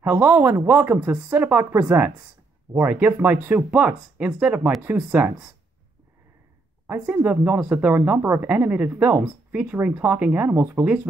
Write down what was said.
Hello and welcome to Cinebuck Presents, where I give my $2 instead of my 2 cents. I seem to have noticed that there are a number of animated films featuring talking animals released